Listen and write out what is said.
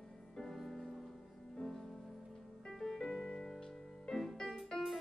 (no speech)